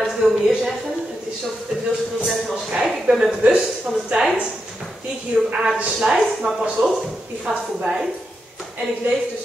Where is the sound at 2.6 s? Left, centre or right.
Centre.